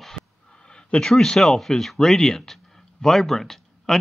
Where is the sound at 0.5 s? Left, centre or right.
Left.